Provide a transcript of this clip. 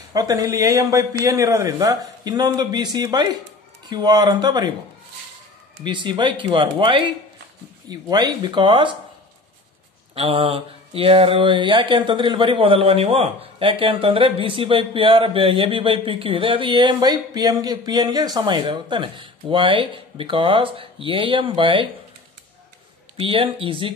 ಮತ್ತೆ ಇಲ್ಲಿ AM by PN ಇರೋದ್ರಿಂದ ಇನ್ನೊಂದು BC by QR ಅಂತ ಬರೀಬಹುದು. BC by QR. Why? Because ಯಾಕೆ ಅಂತಂದ್ರೆ ಇಲ್ಲಿ ಬರಿಬೋದಲ್ವಾ ನೀವು? ಯಾಕೆ ಅಂತಂದ್ರೆ BC by PR, AB by PQ ಇದೆ, ಅದು AM by PMಗೆ PNಗೆ ಸಮ ಇದೆ, ತಾನೆ? Why? Because AM by PN is.